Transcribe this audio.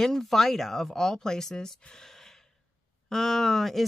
Invita, of all places, is